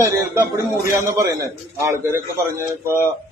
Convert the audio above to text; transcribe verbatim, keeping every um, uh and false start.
ശരീരത്തെ അപ്പടി മുറിയാന്ന് പറയുന്നത് ആൾക്കാരൊക്കെ പറഞ്ഞ ഇപ്പൊ.